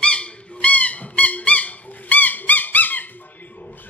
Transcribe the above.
Υπαλλήλου όμως.